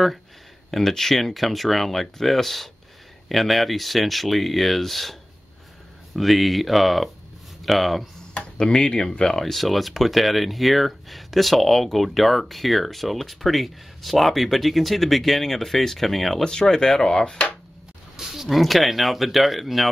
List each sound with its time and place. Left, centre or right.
0.7 s speech: centre
6.1 s speech: centre
8.5 s speech: left
9.3 s speech: centre
16.4 s speech: left
18.3 s speech: centre